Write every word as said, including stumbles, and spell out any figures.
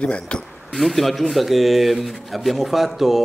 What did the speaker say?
L'ultima aggiunta che abbiamo fatto.